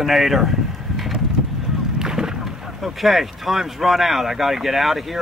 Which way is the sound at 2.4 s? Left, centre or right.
Centre.